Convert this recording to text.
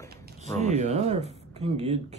See, another fucking good.